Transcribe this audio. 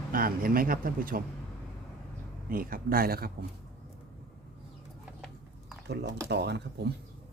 นั่นเห็นไหมครับท่านผู้ชม นี่ครับได้แล้วครับผม ทดลองต่อกันครับผม